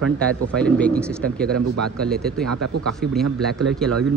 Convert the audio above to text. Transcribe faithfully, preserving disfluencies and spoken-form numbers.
Front tyre profile and braking system की अगर हम लोग बात कर लेते हैं तो यहाँ पे आपको काफ़ी बढ़िया ब्लैक कलर की अलॉय व्हील।